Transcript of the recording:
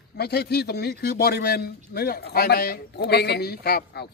ไม่ใช่ที่ตรงนี้คือบริเวณนี้ภายใน โคกเบงนี่ รัศมีครับ โอ